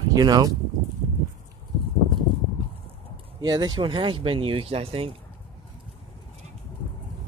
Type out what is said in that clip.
You know. Yeah, this one has been used, I think.